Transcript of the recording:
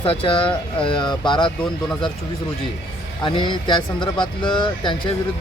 12/2/2024 रोजी आणि त्या संदर्भातलं त्यांच्याविरुद्ध.